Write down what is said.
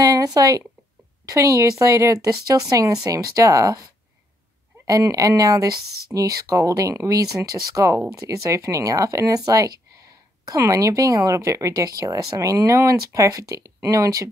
And it's like 20 years later, they're still saying the same stuff. And now this new scolding reason to scold is opening up. And it's like, come on, you're being a little bit ridiculous. I mean, no one's perfect. No one should.